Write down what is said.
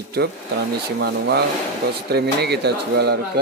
Hidup, transmisi manual. Untuk Stream ini kita jual harga